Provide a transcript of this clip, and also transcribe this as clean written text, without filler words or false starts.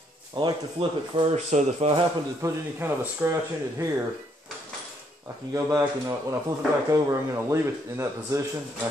I like to flip it first so that if I happen to put any kind of a scratch in it here, I can go back and when I flip it back over, I'm going to leave it in that position. And I